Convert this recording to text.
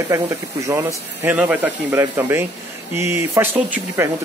Pergunta aqui pro Jonas. Renan vai estar aqui em breve também. E faz todo tipo de pergunta.